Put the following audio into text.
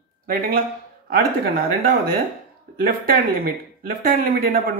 ரைட்டுங்களா? அடுத்து கண்ணா ரெண்டாவது left hand limit. Left hand limit என்ன பண்ணுவீங்க?